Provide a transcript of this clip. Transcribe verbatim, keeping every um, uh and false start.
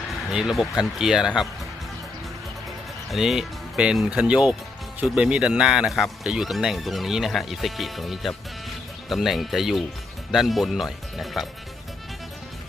นี่ระบบคันเกียร์นะครับ อันนี้เป็นคันโยกชุดใบมีดด้านหน้านะครับ จะอยู่ตำแหน่งตรงนี้นะฮะอิเซกิตรงนี้จะ ตำแหน่งจะอยู่ด้านบนหน่อยนะครับ